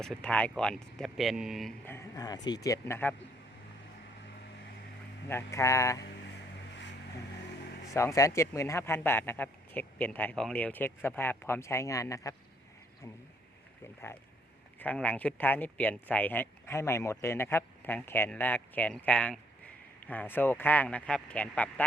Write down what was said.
สุดท้ายก่อนจะเป็น47 นะครับ ราคา 275,000 บาทนะครับ เช็คเปลี่ยนถ่ายของเหลวเช็คสภาพพร้อมใช้งานนะครับ อันนี้เปลี่ยนถ่าย ข้างหลังชุดท้ายนี่เปลี่ยนใส่ให้ใหม่หมดเลยนะครับ ทั้งแขนลากแขนกลาง โซ่ข้างนะครับ แขนปรับตั้ง